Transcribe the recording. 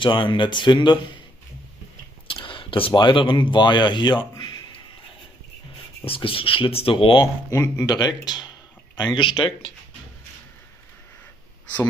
Da im Netz finde. Des Weiteren war ja hier das geschlitzte Rohr unten direkt eingesteckt.